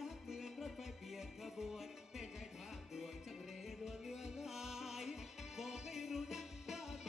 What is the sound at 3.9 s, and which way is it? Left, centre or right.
Music, centre.